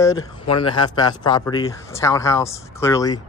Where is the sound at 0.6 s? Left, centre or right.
Centre.